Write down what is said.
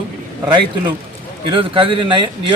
రైతులు ఈరోజు కదిరి.